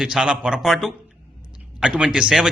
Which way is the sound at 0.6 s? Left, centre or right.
Centre.